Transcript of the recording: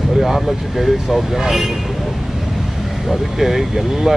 ಬರೀ 6,05,000 ಜನ ಹಾಕ್ಬಿಟ್ರು. ಅದಕ್ಕೆ ಎಲ್ಲ.